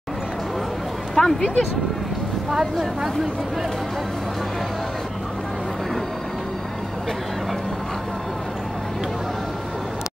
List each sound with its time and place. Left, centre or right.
1.1 s speech: centre
2.5 s speech: centre